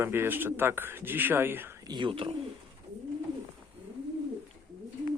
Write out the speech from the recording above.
Gołębie jeszcze tak dzisiaj i jutro.